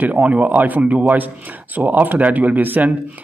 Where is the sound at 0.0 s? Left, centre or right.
Right.